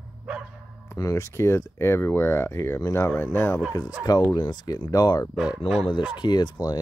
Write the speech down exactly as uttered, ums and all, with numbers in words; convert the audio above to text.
I mean, there's kids everywhere out here. I mean, not right now because it's cold and it's getting dark, but normally there's kids playing.